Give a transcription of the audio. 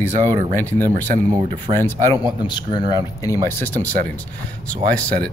These out or renting them or sending them over to friends, I don't want them screwing around with any of my system settings. So I set it.